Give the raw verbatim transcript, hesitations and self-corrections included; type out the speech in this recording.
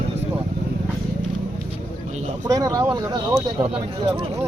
తీసుకోవాలి. అప్పుడైనా రావాలి కదా. రోడ్డు ఎక్కడ కనెక్ట్ చేయాలి?